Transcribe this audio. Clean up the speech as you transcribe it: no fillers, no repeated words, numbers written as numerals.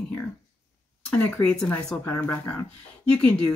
Here. And it creates a nice little pattern background. You can do